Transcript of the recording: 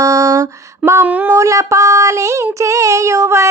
మమ్ముల పాలించే.